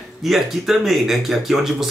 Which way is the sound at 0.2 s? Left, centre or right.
Centre.